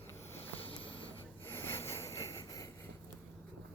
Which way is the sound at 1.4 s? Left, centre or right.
Left.